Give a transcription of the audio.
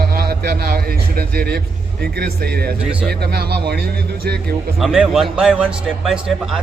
આ અત્યારના ઇન્સિડન્ટ જે રેપ ઇન્ક્રીઝ થઈ રહ્યા છે, એ તમે આમાં વણી લીધું છે કે એવું કશું લીધું છે? અમે One by one, step by step આ.